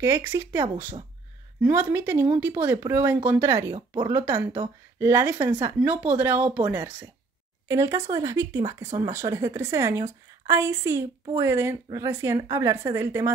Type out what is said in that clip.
Que existe abuso. No admite ningún tipo de prueba en contrario, por lo tanto, la defensa no podrá oponerse. En el caso de las víctimas que son mayores de 13 años, ahí sí pueden recién hablarse del tema.